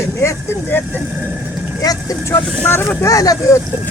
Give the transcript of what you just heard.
Ettim, ettim. Ettim, çocuklarımı böyle büyüttüm.